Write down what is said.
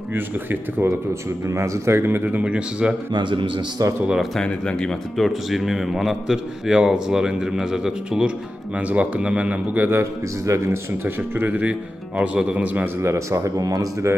147 kvadrat ölçülü bir mənzil təqdim edirdim bugün sizə. Mənzilimizin start olaraq təyin edilən qiyməti 420 min manatdır. Real alıcılara endirim nəzərdə tutulur. Mənzil haqqında məndən bu qədər. Bizi izlədiyiniz üçün təşəkkür edirik. Arzuladığınız mənzillərə sahib olmanız diləyilə.